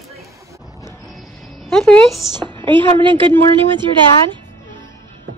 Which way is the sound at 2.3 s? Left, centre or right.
Centre.